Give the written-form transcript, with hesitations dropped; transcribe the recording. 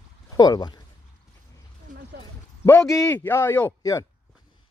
Hol van? Bogi! Ja, jó, jön.